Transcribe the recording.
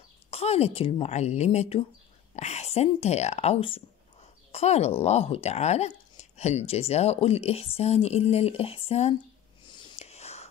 قالت المعلمة: أحسنت يا أوس، قال الله تعالى: هل جزاء الإحسان إلا الإحسان؟